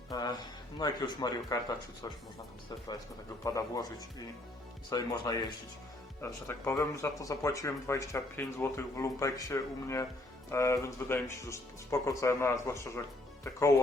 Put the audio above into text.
No jakiegoś Mario Karta czy coś, można tam sobie powiedzmy tego pada włożyć i sobie można jeździć. Że tak powiem, za to zapłaciłem 25 zł w lumpeksie u mnie, więc wydaje mi się, że spoko cena, zwłaszcza że te koło.